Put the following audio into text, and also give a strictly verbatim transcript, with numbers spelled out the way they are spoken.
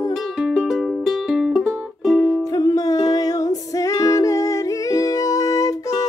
For my own sanity, I've got.